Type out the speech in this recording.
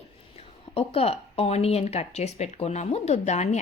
ఒక onion cut చేసి పెట్టుకున్నాము. దాన్ని.